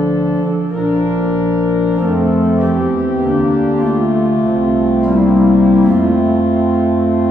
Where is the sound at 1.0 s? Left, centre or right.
Right.